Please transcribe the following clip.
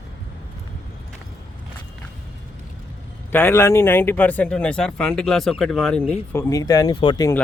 టైర్లు అన్నీ 90% ఉన్నాయి sir. Front glass ఒక్కటి మారింది, మిగతా అన్ని 14.